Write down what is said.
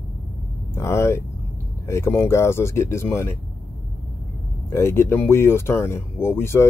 All right. Hey, come on, guys. Let's get this money. Hey, get them wheels turning. What we say?